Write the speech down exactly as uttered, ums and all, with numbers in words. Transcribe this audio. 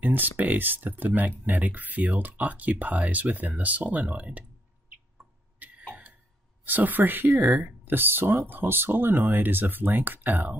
in space that the magnetic field occupies within the solenoid. So for here, the sol- solenoid is of length L.